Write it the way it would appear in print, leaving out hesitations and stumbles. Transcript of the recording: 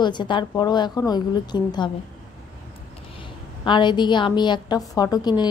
রয়েছে, তারপরও এখন ওইগুলো কিনতে হবে। আর এদিকে আমি একটা ফটো কিনে।